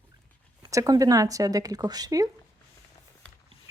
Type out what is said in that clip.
Це комбінація декількох швів.